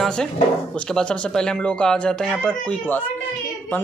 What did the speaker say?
यहाँ से। उसके बाद सबसे पहले हम लोग का आ जाता है यहाँ पर क्विक वॉश।